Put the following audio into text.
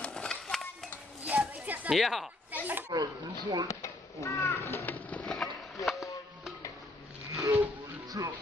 Yeah, except that. Yeah.